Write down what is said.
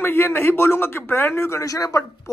मैं ये नहीं बोलूंगा कि brand new condition है, बट।